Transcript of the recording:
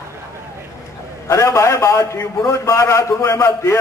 અરે ભાઈ, બા ટીપણું જ 12 હાથનું, એમાં 13.